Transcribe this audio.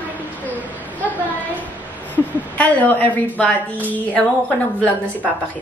Bye-bye! Hello everybody! Ewan ko kung nag-vlog na si Papa Kit.